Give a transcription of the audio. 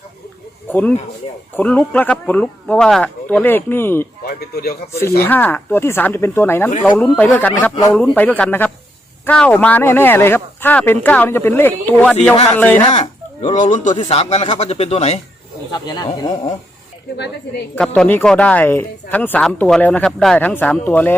ขนลุกแล้วครับขนลุกเพราะว่าตัวเลขนี่ ปล่อยเป็นตัวเดียวครับ 4 5ตัวที่3จะเป็นตัวไหนนั้น เราลุ้นไปด้วยกันนะครับ เราลุ้นไปด้วยกันนะครับ9มาแน่ๆเลยครับ ถ้าเป็น9นี่จะเป็นเลขตัวเดียวกันเลยนะ เดี๋ยวเราลุ้นตัวที่สามกันนะครับว่าจะเป็นตัวไหนอ๋อ ครับตอนนี้ก็ได้ทั้ง3ตัวแล้วนะครับ ได้ทั้ง3ตัวแล้ว